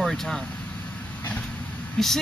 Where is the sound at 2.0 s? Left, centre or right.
Centre.